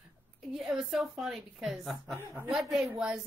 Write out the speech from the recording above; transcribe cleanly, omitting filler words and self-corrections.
Yeah, it was so funny because what day was